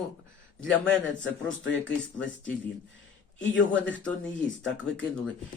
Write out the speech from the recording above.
Для мене це просто якийсь пластилін. І його ніхто не їсть, так викинули.